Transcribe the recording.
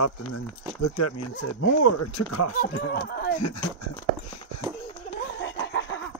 And then looked at me and said, more, and took off again.